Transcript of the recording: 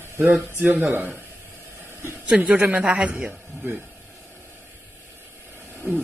它要接不下来。这你就证明它还行。对。